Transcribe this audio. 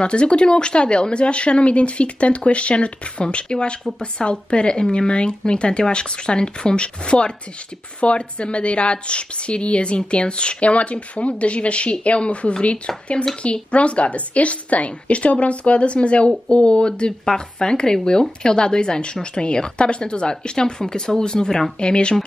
Notas. Eu continuo a gostar dele, mas eu acho que já não me identifico tanto com este género de perfumes. Eu acho que vou passá-lo para a minha mãe. No entanto, eu acho que se gostarem de perfumes fortes, tipo fortes, amadeirados, especiarias intensos, é um ótimo perfume. Da Givenchy é o meu favorito. Temos aqui Bronze Goddess. Este é o Bronze Goddess, mas é o Eau de Parfum, creio eu. É o de há 2 anos, não estou em erro. Está bastante usado. Este é um perfume que eu só uso no verão. É mesmo